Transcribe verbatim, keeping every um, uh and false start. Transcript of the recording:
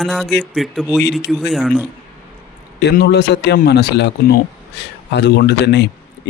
ഞാനാകെ പെട്ടുപോയിരിക്കുകയാണ് എന്നുള്ള സത്യം മനസ്സിലാക്കുന്നു. അതുകൊണ്ട് തന്നെ.